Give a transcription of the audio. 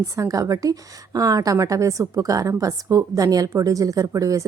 కాబట్టి టమాటా వేసి ఉప్పు, కారం, పసుపు, ధనియాల పొడి, జీలకర్ర పొడి వేసి.